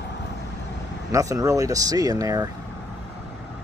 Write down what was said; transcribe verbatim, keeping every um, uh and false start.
Nothing really to see in there.